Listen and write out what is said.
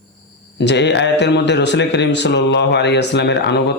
যে এই আয়াতের মধ্যে রসুল করিম সাল্লাল্লাহু আলাইহি ওয়াসাল্লামের আনুগত্য।